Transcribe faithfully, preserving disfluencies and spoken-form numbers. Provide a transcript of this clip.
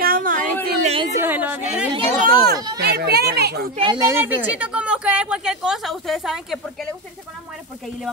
Cama, en silencio se lo dice. Espéreme, ustedes ven el bichito como que es cualquier cosa. Ustedes saben que por qué le gusta irse con las mujeres, porque ahí le va.